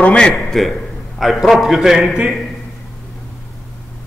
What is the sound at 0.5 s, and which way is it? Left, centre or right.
A man's voice, centre.